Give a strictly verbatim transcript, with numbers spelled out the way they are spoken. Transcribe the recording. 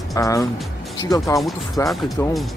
A antiga estava muito fraca, então.